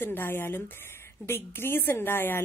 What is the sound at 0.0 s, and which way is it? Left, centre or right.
A woman's voice, left.